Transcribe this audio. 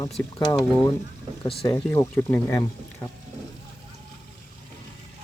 39 โวลต์ กระแสที่ 6.1 แอมป์ครับ